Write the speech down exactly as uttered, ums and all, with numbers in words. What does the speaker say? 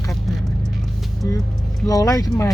ครับเนี่ย คือเราไล่ขึ้นมา